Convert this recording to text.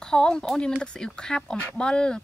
ខបងប្អូនយើងមានទឹកស៊ីអ៊ីវខាប់អំបិល។